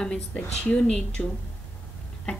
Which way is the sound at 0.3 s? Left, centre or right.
Centre.